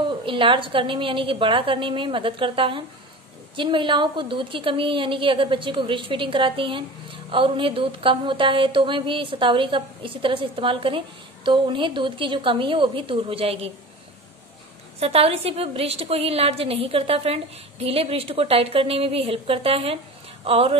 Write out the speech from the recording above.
इलाज करने में यानी कि बड़ा करने में मदद करता है। जिन महिलाओं को दूध की कमी है, यानी कि अगर बच्चे को ब्रेस्ट फीडिंग कराती हैं और उन्हें दूध कम होता है तो वह भी शतावरी का इसी तरह से इस्तेमाल करें तो उन्हें दूध की जो कमी है वो भी दूर हो जाएगी। शतावरी सिर्फ ब्रेस्ट को ही इलाज नहीं करता फ्रेंड, ढीले ब्रेस्ट को टाइट करने में भी हेल्प करता है और।